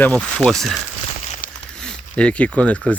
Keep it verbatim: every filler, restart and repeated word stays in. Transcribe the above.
Прямо в фоси, які колись.